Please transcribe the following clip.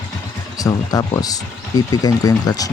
So tapos pipigain ko yung clutch.